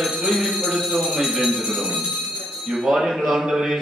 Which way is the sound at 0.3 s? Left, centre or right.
Centre.